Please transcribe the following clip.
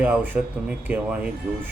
औषध तुम्ही केव्हाही घेऊ.